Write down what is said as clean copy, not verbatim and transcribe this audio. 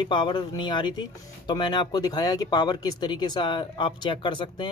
Power नहीं आ रही थी, तो मैंने आपको दिखाया कि पावर किस तरीके से आप चेक कर सकते हैं।